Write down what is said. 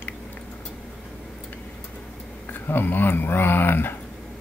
Come on, Ron.